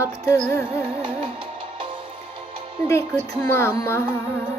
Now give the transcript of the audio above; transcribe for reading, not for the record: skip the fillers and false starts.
Decât mama.